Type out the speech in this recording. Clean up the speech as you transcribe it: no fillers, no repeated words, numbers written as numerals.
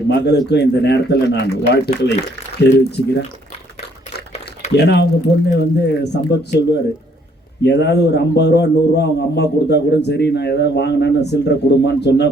மகளுக்கும் இந்த நேரத்தில் நான் வாழ்த்துக்களை தெரிவிச்சுக்கிறேன். ஏன்னா அவங்க பொண்ணு வந்து சம்பத் சொல்லுவார், ஏதாவது ஒரு 50 ரூபா 100 ரூபா அவங்க அம்மா கொடுத்தா கூட சரி, நான் ஏதாவது வாங்கினேன்னு சில்லறை கொடுமான்னு சொன்னால்.